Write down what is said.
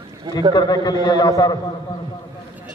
Kick करने के लिए यहाँ पर।